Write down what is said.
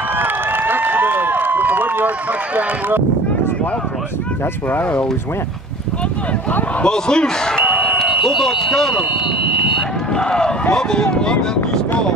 Axtell with the 1-yard touchdown run. Because Wildcrest, that's where I always went. Ball's loose. Bulldogs got him. Lovell on that loose ball.